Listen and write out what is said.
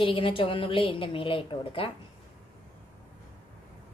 ഇരിക്കുന്ന ചുവന്നുള്ളി ഇതിന്റെ മേലെ ഇട്ട് കൊടുക്കാം.